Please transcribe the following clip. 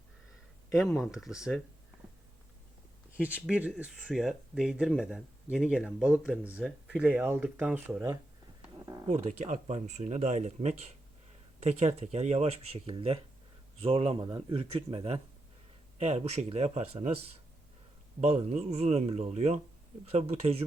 En mantıklısı hiçbir suya değdirmeden yeni gelen balıklarınızı fileye aldıktan sonra buradaki akvaryum suyuna dahil etmek. Teker teker yavaş bir şekilde, zorlamadan, ürkütmeden, eğer bu şekilde yaparsanız balığınız uzun ömürlü oluyor. Tabii bu tecrübe.